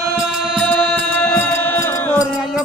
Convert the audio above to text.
ఓరి అయ్య.